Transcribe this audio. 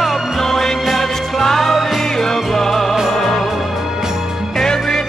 Knowing that it's cloudy above. Every